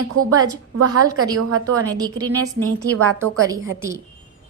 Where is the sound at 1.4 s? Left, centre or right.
Right.